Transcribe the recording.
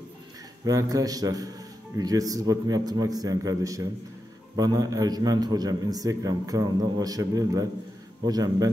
Ve arkadaşlar, ücretsiz bakım yaptırmak isteyen kardeşlerim bana Ercüment Hocam Instagram kanalından ulaşabilirler. Hocam ben